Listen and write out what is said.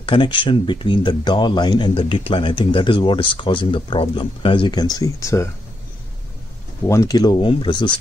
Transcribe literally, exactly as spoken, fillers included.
Connection between the D A W line and the D I T line. I think that is what is causing the problem. As you can see, it's a one kilo ohm resistor.